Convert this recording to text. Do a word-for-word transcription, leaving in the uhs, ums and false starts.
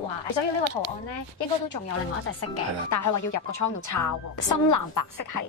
話想要呢個圖案咧，應該都仲有另外一隻色嘅，但係佢話要入個倉度抄喎。深藍白色係。